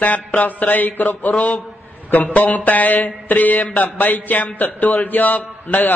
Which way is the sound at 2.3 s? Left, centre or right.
Left.